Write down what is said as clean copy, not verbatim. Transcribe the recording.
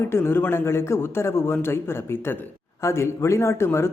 நிறுவனங்களுக்கு உத்தரவு ஒன்றை பிறப்பித்தது. அதில் வெளிநாட்டு